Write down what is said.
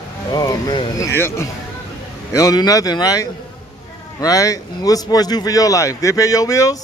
Oh, man. Yep. They don't do nothing, right? Right? What sports do for your life? They pay your bills?